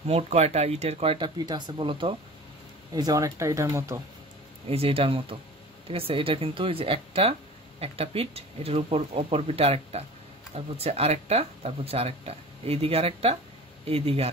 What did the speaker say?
মোট কয়টা ইটের কয়টা পিঠ আছে বলো তো? এই যে অনেকটা এটার মতো, এই যে এটার মতো, ঠিক আছে? এটা কিন্তু এই যে একটা একটা পিঠ, এটার উপর অপর পিঠে আরেকটা, তারপর হচ্ছে আরেকটা, তারপর হচ্ছে আরেকটা, এইদিকে আরেকটা, এইদিকে।